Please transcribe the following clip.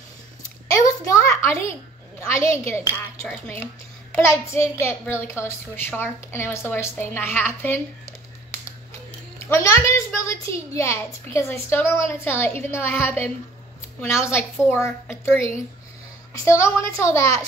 It was not, I didn't get attacked, trust me. But I did get really close to a shark, and it was the worst thing that happened. I'm not going to spill the tea yet because I still don't want to tell it, even though it happened when I was like 4 or 3. I still don't want to tell that.